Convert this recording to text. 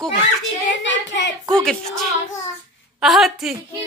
Google. Google. Аа, тий.